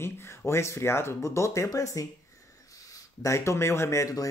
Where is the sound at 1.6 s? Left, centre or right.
Left.